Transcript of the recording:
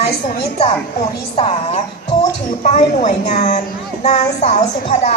ายสุวิจักรปุริสา ผู้ถือป้ายหน่วยงาน นางสาวสุภดา